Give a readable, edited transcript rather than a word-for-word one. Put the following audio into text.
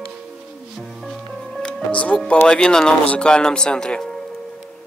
Звук половина на музыкальном центре.